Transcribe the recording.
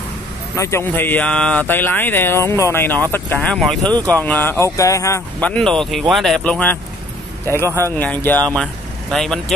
Nói chung thì tay lái thì đồ này nọ tất cả mọi thứ còn ok ha. Bánh đồ thì quá đẹp luôn ha. Chạy có hơn ngàn giờ mà. Đây bánh trước.